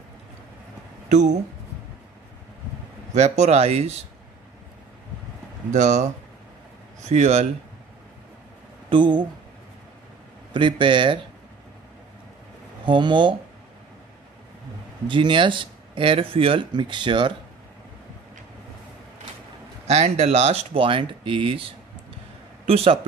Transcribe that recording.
To vaporize the fuel to prepare homogeneous air fuel mixture. And the last point is to supply.